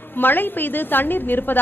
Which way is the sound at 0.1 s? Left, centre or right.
Left.